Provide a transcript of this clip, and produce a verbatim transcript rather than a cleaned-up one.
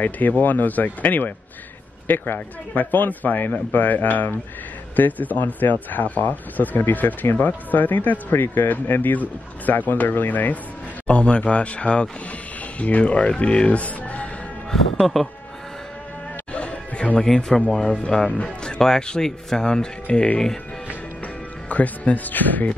Table, and it was like, anyway, it cracked. My phone's fine, but um, this is on sale, it's half off, so it's gonna be fifteen bucks. So I think that's pretty good, and these Zag ones are really nice. Oh my gosh, how cute are these? Okay, I'm looking for more of, um, oh, I actually found a Christmas tree.